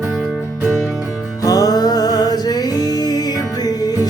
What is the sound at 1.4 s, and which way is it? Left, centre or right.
Music, left.